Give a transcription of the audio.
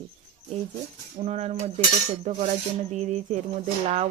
এই যে উনুনের মধ্যে এটা সেদ্ধ করার জন্য দিয়ে দিয়েছি। এর মধ্যে লাউ।